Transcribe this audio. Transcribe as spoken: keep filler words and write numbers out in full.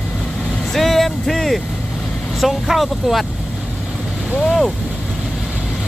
ซี เอ็ม ที ส่งเข้าประกวด โอ้